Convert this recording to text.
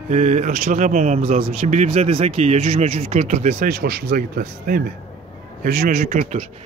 Irkçılık yapmamamız lazım. Şimdi biri bize dese ki Yecüc Mecüc Kürttür dese hiç hoşumuza gitmez. Değil mi? Yecüc Mecüc Kürttür.